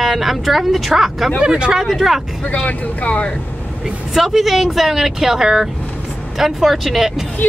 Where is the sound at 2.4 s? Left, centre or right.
Left.